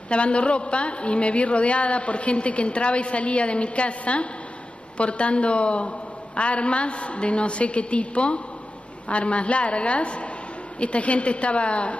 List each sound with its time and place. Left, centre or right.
0.1 s a woman's voice: left